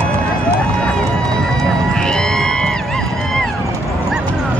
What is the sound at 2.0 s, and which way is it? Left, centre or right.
Music, centre.